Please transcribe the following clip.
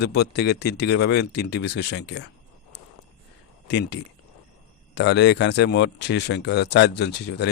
প্রত্যেকে তিনটি করে পাবে, তিনটি বিস্কুট সংখ্যা তিনটি। তাহলে এখানে আছে মোট শিশুর সংখ্যা, অর্থাৎ চারজন শিশু। তাহলে।